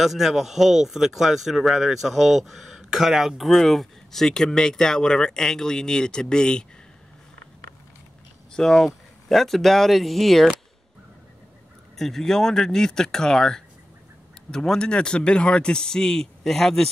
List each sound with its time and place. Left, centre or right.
0.0 s speech: centre
8.5 s speech: centre
12.0 s speech: centre